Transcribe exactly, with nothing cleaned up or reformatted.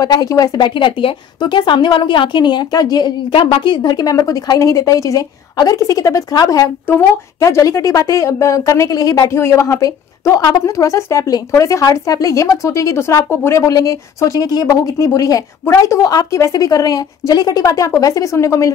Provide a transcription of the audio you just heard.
पता है कि वो ऐसे बैठी रहती है, तो क्या सामने वालों की आंखें नहीं है क्या? क्या बाकी घर के मेंबर को दिखाई नहीं देता ये चीजें? अगर किसी की तबीयत खराब है तो वो क्या जली कटी बातें करने के लिए ही बैठी हुई है वहां पे? तो आप अपना थोड़ा सा स्टेप लें, थोड़े से हार्ड स्टेप लें। ये मत सोचें कि दूसरा आपको बुरे बोलेंगे, सोचेंगे कि ये बहू कितनी बुरी है। बुराई तो वो आपकी वैसे भी कर रहे हैं, जली कटी बातें आपको वैसे भी सुनने को मिल।